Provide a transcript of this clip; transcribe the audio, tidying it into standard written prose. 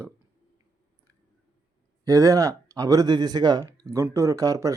ఏదైనా అభివృద్ధి దిశగా గుంటూరు కార్పొరేషన్.